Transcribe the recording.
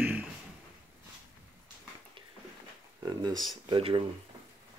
And this bedroom.